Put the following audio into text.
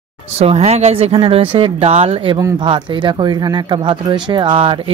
So হ্যাঁ guys, এখানে রয়েছে ডাল এবং ভাত। এই দেখো এখানে একটা ভাত রয়েছে, আর।